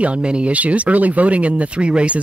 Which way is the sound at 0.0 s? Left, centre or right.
Right.